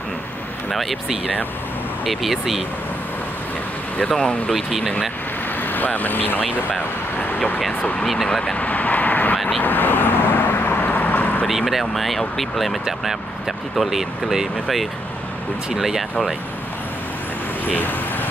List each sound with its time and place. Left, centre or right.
0.7 s speech: centre
4.2 s speech: centre
4.6 s speech: centre
5.6 s speech: left
8.3 s speech: centre
8.5 s vehicle: left
11.4 s speech: centre
17.6 s vehicle: left